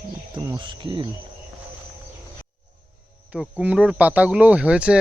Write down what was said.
তো মুশকিল। তো কুমড়োর পাতাগুলোও হয়েছে।